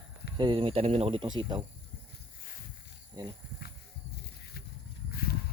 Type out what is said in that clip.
Kasi may tanim din ako ditong sitaw. Ayan.